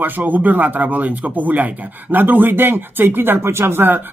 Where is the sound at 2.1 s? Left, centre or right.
Right.